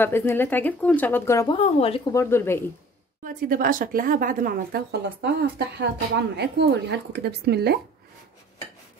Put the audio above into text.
بإذن الله تعجبكم وان شاء الله تجربوها وهوريكم برده الباقي. دلوقتي ده بقى شكلها بعد ما عملتها وخلصتها. هفتحها طبعا معاكم واوريها لكم كده بسم الله.